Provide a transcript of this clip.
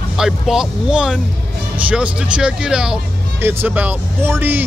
I bought one just to check it out. It's about 40.